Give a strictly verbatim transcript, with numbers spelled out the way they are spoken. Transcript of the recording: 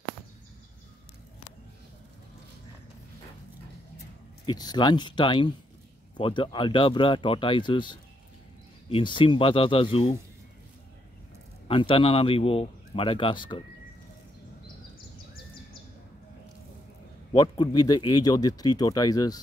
It's lunchtime for the Aldabra tortoises in Tsimbazaza Zoo, Antananarivo, Madagascar. What could be the age of the three tortoises?